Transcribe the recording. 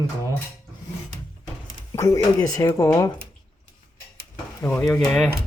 그리고 여기에 세고, 그리고 여기에.